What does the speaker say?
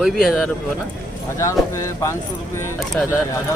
कोई भी 1000 रुपये ना? 1000 रुपये, 500 रुपये। अच्छा, 1000।